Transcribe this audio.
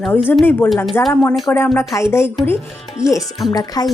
ওই জন্যই বললাম, যারা মনে করে আমরা খাই দাই ঘুরি, ইয়েস আমরা খাই।